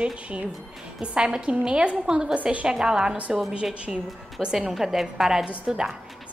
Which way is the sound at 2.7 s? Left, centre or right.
Centre.